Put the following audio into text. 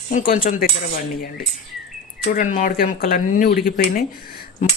ఇంకొంచెం దగ్గర పండియండి. చూడండి, మామిడికాయ ముక్కలు అన్నీ ఉడికిపోయినాయి.